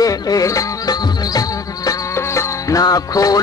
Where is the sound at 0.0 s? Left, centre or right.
Left.